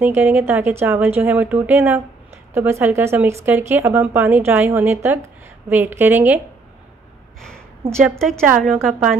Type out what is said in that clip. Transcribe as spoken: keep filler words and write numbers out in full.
नहीं करेंगे ताकि चावल जो है वो टूटे ना। तो बस हल्का सा मिक्स करके अब हम पानी ड्राई होने तक वेट करेंगे। जब तक चावलों का पानी।